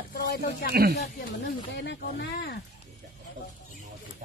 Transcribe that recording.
ក្រោយទៅចាំកើតជាមនុស្សទេណាកូនណា។